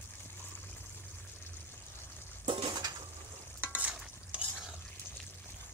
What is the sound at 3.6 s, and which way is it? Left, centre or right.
Stir, right.